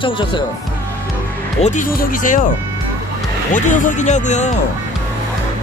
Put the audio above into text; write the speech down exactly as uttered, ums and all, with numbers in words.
쫓아오셨어요? 어디 소속이세요? 어디 소속이냐고요?